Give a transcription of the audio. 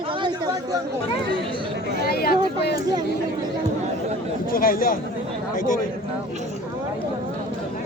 কিছু খাইলা? খাইতে?